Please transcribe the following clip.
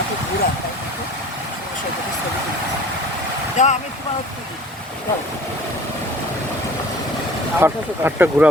ঘোরা, তাই একটু সমস্যা হচ্ছে, ছবি তুলতেছি। যা, আমি তোমার তুলি, ধরো। হাতটা ঘোরা।